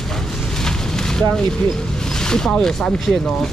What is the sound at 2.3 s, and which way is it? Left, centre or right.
Speech, centre.